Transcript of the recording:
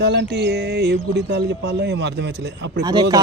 అంటే ఏ గుడి తాళ చెప్పాలో ఏం అర్థమవుతలేదు. అప్పుడు.